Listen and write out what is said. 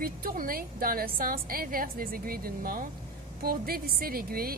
Puis tournez dans le sens inverse des aiguilles d'une montre pour dévisser l'aiguille.